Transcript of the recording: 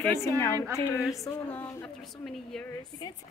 Getting our After so long, after so many years.